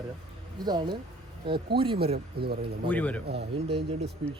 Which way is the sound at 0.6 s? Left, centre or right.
Centre.